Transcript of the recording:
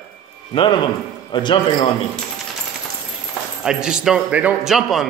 None of them are jumping on me. I just don't, they don't jump on